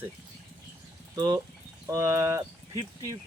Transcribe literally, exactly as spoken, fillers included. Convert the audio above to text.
তো ফিফটি।